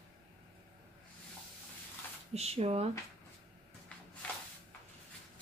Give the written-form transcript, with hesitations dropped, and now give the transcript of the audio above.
Еще.